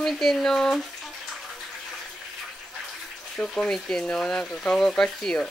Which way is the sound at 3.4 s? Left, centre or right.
Centre.